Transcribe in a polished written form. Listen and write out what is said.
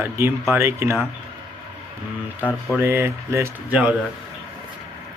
ডিম পারে কিনা। তারপরে লেস্ট যাওয়া যাক।